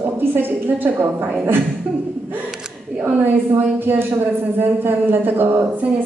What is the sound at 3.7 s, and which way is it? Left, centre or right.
A woman's voice, right.